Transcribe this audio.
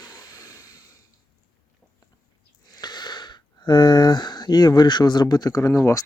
І вирішили зробити кореневласник.